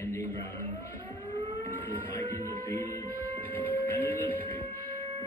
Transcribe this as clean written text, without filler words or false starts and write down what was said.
Ending grounds, just like in the fields and in the streets.